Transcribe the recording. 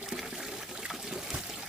(no speech)